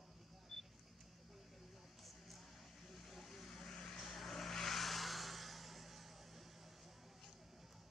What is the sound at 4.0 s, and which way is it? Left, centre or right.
Vehicle, centre.